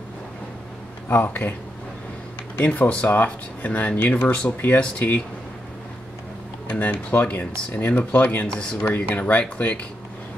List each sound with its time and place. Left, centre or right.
1.0 s speech: left
2.5 s speech: left
6.7 s speech: left